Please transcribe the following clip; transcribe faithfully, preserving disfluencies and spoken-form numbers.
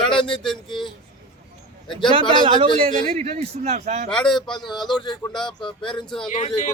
Pad అనేది దేనికి? Exam pad exam allow లేదని రిటర్న్ ఇస్తున్నారు సార్. ప్యాడ్ అలో చేయకుండా, పేరెంట్స్ అలో చేయకుండా.